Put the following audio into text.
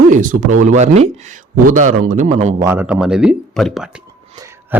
యేసు ప్రభుల వారిని ఊదా రంగుని మనం వాడటం అనేది పరిపాటి.